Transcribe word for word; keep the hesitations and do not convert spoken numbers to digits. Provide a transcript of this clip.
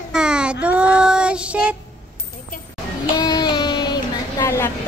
하나, 둘, 셋. Yay! Matalap.